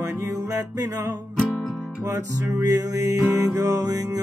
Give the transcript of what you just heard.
When you let me know what's really going